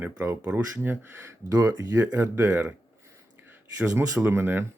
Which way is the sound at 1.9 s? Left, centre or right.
Right.